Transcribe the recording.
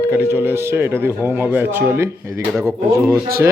কাঠি চলে এসছে, এটা দিয়ে হোম হবে অ্যাকচুয়ালি। এদিকে দেখো পুজো হচ্ছে।